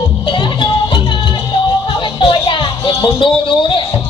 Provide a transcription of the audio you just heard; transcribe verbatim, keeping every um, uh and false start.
แล้วดูเขาเดินดูเขาเป็นตัวอย่าง มึงดูดูเนี่ย